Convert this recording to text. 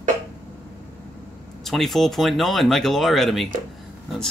24.9, make a liar out of me. That's